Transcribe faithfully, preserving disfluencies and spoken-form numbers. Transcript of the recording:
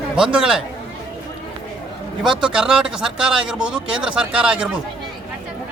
ಬಂಧುಗಳೇ, ಇವತ್ತು ಕರ್ನಾಟಕ ಸರ್ಕಾರ ಆಗಿರ್ಬೋದು, ಕೇಂದ್ರ ಸರ್ಕಾರ ಆಗಿರ್ಬೋದು.